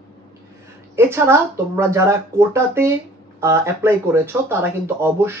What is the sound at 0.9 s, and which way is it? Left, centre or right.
Speech, centre.